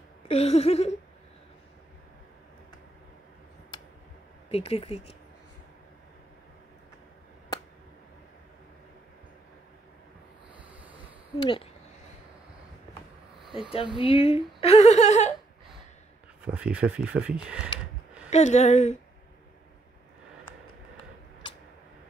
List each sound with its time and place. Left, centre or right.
0.2 s a woman's voice: left
4.5 s a woman's voice: left
10.6 s ocean: centre
11.3 s a woman's voice: left
13.9 s a woman's voice: left
16.4 s speech: centre
18.3 s a woman's voice: left